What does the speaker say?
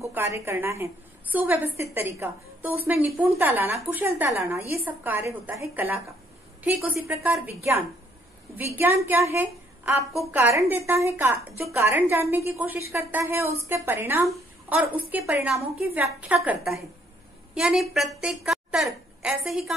को कार्य करना है, सुव्यवस्थित तरीका, तो उसमें निपुणता लाना, कुशलता लाना, ये सब कार्य होता है कला का। ठीक उसी प्रकार विज्ञान। विज्ञान क्या है? आपको कारण देता है, जो कारण जानने की कोशिश करता है, उसके परिणाम और उसके परिणामों की व्याख्या करता है। यानी प्रत्येक का तर्क ऐसे ही काम।